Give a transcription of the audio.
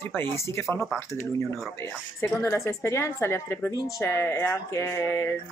Paesi che fanno parte dell'Unione Europea. Secondo la sua esperienza, le altre province e anche